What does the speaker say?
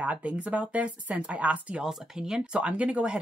Bad things about this since I asked y'all's opinion. So I'm gonna go ahead